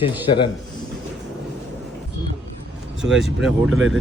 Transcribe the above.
Sharan. So guys, ఇప్పుడే hotel అయితే.